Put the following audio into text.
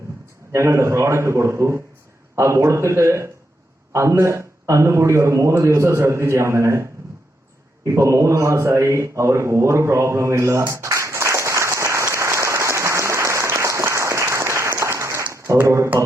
ഞങ്ങളുടെ പ്രോഡക്റ്റ് കൊടുത്തു. ആ കൊടുത്തിട്ട് അന്ന് കൂടി ഒരു 3 ദിവസം ശ്രദ്ധിച്ച അമ്മനെ. ഇപ്പൊ 3 മാസമായി അവർക്ക് ഒരു പ്രോബ്ലം ഇല്ല. അവരോട്.